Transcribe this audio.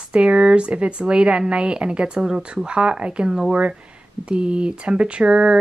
Stairs, if it's late at night and it gets a little too hot, I can lower the temperature.